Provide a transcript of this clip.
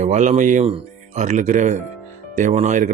வல்லமையும் அருளுகிற தேவனாயிருக்கிற.